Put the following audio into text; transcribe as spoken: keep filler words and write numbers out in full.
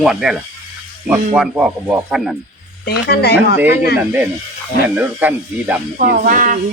งวดได้ล่ะงวดก้อนพ่อก็บอกขั้นนั้น เตะขั้นใด มัน ออก เตะอยู่ ขั้นนั้น นั่นเด้นี่นั่นรถขั้นสีดำ พ่อว่า